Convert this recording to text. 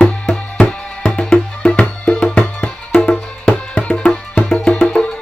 (no speech)